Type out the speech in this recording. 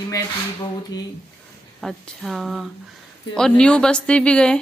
मैं थी, बहू थी। अच्छा, और न्यू बस्ती भी गए?